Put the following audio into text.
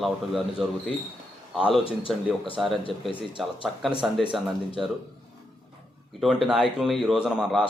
అవటం ఇవన్నీ జరుగుతాయి. ఆలోచించండి ఒక్కసారి అని చెప్పేసి చాలా చక్కని సందేశాన్ని అందించారు. ఇటువంటి నాయకుల్ని ఈ రోజున మన రాష్ట్ర